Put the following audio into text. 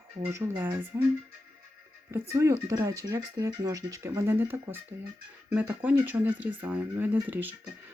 Ходжу лезом. Працюю, до речі, як стоять ножнички. Вони не тако стоять. Ми тако нічого не зрізаємо, ви не зріжете.